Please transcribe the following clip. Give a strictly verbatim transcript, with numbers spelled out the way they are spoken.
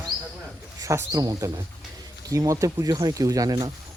শাস্ত্র মতে নয়। কী মতে পুজো হয় কেউ জানে না।